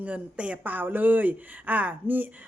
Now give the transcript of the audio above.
เงินแต่เปล่าเลยมี